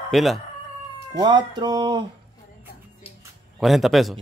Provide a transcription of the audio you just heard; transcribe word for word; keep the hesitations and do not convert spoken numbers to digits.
Pila. Cuatro. cuarenta pesos.